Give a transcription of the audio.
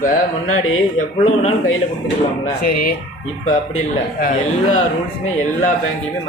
இப்போ முன்னாடி எவ்வளவு நாள் கையில் கொடுத்துக்கலாம்ல. சரி. இப்போ அப்படி இல்லை. எல்லா ரூல்ஸுமே எல்லா பேங்க்லையுமே.